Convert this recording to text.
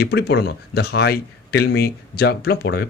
எப்படி போடணும்? இந்த hi, tell me, ஜாப்லாம் போடவே.